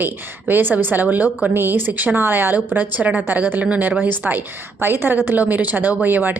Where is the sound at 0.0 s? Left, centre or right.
Right.